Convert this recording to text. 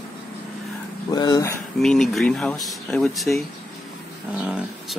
Well, mini greenhouse, I would say. So